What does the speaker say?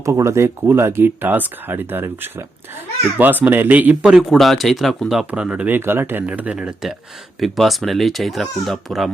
ಕೋಪಗೊಳ್ಳದೆ ಕೂಲಾಗಿ task ಆಡಿದ್ದಾರೆ ವೀಕ್ಷಕರೇ. Big boss ಮನೆಯಲ್ಲಿ ಇಬ್ಬರಿಗೂ ಕೂಡ ಚೈತ್ರ ಕುಂದಾಪುರ ನಡುವೆ ಗಲಾಟೆ ನಡೆದೇ ನಡೆಯುತ್ತೆ. ಬಿಗ್ ಬಾಸ್ ಮನೆಯಲ್ಲಿ ಚೈತ್ರ ಕುಂದಾಪುರ.